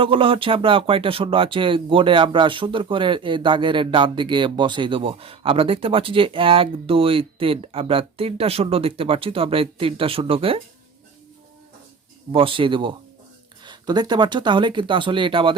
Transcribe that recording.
শূন্যগুলো হচ্ছে আমরা কয়টা শূন্য আছে গণে আমরা সুন্দর করে এই দাগের ডান দিকে বসিয়ে দেবো। আমরা দেখতে পাচ্ছি যে 1 2 3, আমরা তিনটা শূন্য দেখতে পাচ্ছি। তো আমরা এই তিনটা শূন্যকে বসিয়ে দেবো। তো দেখতে পাচ্ছ, তাহলে কিন্তু আসলে এটা আমাদের।